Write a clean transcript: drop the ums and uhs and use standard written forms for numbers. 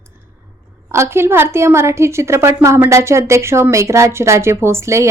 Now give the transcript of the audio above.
अखिल भारतीय मराठी चित्रपट महामंडळाचे अध्यक्ष मेघराज राजे भोसले.